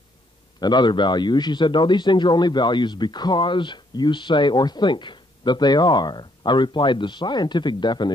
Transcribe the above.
and other values. She said, no, these things are only values because you say or think that they are. I replied, the scientific definition